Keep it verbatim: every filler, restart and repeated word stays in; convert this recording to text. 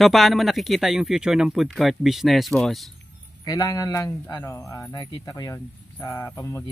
So paano mo nakikita yung future ng food cart business, boss? Kailangan lang ano, ah, nakikita ko 'yon sa pamamagitan.